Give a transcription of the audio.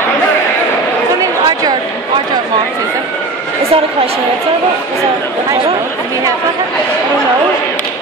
It's only Ardart Marks, is it? Is that a question answer? Is that I don't know. Can you help? I don't know.